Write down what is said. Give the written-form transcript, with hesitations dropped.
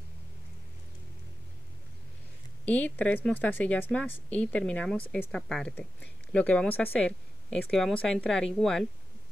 Y 3 mostacillas más y terminamos esta parte. Lo que vamos a hacer es que vamos a entrar igual.